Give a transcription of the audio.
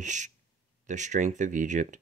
the strength of Egypt.